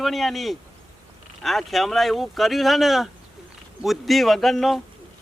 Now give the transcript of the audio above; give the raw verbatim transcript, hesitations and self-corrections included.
જીવણિયાની. આ ખેમલા એવું કર્યું છે ને, બુદ્ધિ વગરનો.